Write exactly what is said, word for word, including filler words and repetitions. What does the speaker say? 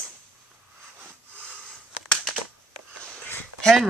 Henry.